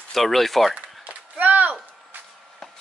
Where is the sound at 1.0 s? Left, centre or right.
Right.